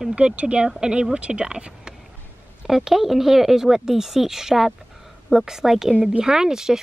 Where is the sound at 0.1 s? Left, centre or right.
Right.